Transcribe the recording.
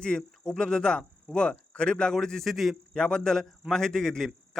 उपलब्धता व खरीप लागवडीची स्थिती याबद्दल माहिती घेतली.